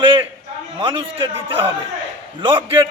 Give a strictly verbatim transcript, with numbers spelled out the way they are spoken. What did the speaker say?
মানুষকে দিতে হবে। Lock gate.